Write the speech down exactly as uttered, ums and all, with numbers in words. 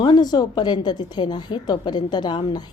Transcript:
मन जोपर्यंत तिथे नाही तोपर्यंत राम नाही.